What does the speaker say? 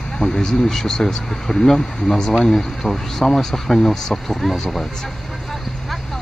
Магазин еще советских времен. Название то же самое сохранилось, «Сатурн» называется.